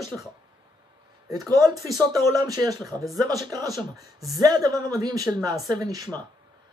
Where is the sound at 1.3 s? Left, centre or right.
Centre.